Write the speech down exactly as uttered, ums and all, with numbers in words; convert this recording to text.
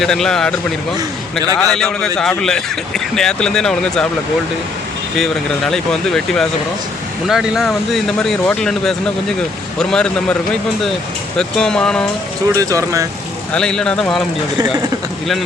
சிக்கன்லாம் ஆர்டர் பண்ணியிருக்கோம். நான் காலையிலே ஒழுங்காக சாப்பிடல, நேற்றுலேருந்தே நான் ஒழுங்காக சாப்பிடல, கோல்டு ஃபீவருங்கிறதுனால. இப்போ வந்து வெட்டி பேச போகிறோம். முன்னாடிலாம் வந்து இந்த மாதிரி ரோட்டில் நின்று பேசினா கொஞ்சம் ஒரு மாதிரி இருந்த மாதிரி இருக்கும். இப்போ இந்த வெக்கம், மானம், சூடு, சொரணை அதெல்லாம் இல்லைனா தான் வாழ முடியும் இருக்கா. இல்லைன்னு.